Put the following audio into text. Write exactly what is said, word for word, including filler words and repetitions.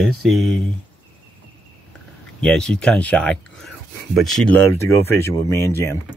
Missy. Yeah, she's kind of shy, but she loves to go fishing with me and Jim.